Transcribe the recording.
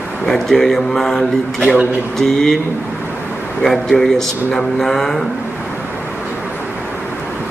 Raja yang Maliki Yaumiddin, raja yang sebenar-benar.